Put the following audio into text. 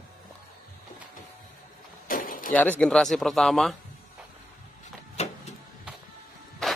Yaris generasi pertama.